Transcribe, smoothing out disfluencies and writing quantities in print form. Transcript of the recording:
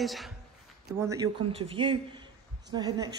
Is the one that you'll come to view. There's no hidden extra.